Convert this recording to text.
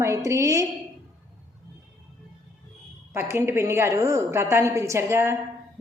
మైత్రి, పక్కింటి పిన్ని గారు వ్రతానికి పిలిచారుగా.